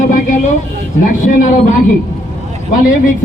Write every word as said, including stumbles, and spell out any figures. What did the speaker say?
భాగ్యాలు లక్షన్నర బాకీ. వాళ్ళు ఏం ఫిక్స్.